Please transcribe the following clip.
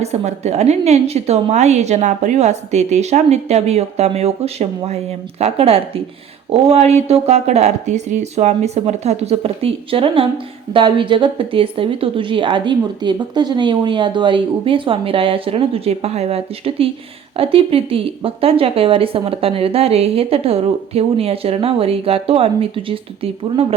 समर्थ. अनन्यांशित मा ये जना पर्युपासते तेषां नित्याभियुक्तानां योगक्षेमं वहाम्यहम्. काकड आरती. ओवाळी तो काकड आरती श्री स्वामी समर्था तुझ प्रती चरण दावी जगतपती स्तवितो तुझी आदी मूर्ती. भक्तजन येऊन या द्वारी उभे स्वामी राया चरण तुझे पहाव्या तिष्ठती अतिप्रीती. भक्तांच्या कैवारी समर्था निर्धारे हेत ठेवून या चरणावरी गातो आम्ही तुझी स्तुती पूर्ण.